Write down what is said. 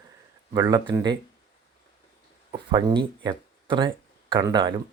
വെള്ളത്തിന്റെ ഭംഗി എത്ര കണ്ടാലും.